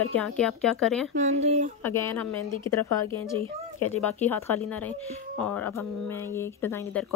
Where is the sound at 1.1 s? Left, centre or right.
Centre.